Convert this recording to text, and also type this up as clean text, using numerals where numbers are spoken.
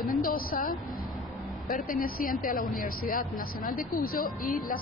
Mendoza, perteneciente a la Universidad Nacional de Cuyo y la